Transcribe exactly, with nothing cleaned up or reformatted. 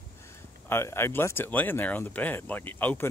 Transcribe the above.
I, I left it laying there on the bed, like open.